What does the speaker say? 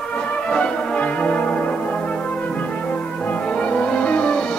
(no speech)